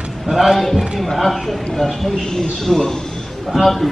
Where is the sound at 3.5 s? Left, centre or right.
Centre.